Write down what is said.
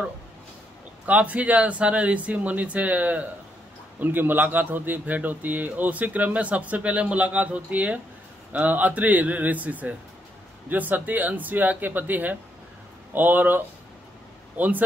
काफ़ी ज़्यादा सारे ऋषि मुनि से उनकी मुलाकात होती है, भेंट होती है। और उसी क्रम में सबसे पहले मुलाकात होती है अत्रि ऋषि से, जो सती अनसुईया के पति हैं, और उनसे।